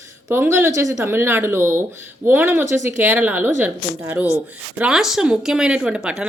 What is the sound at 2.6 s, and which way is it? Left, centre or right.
A woman's voice, right.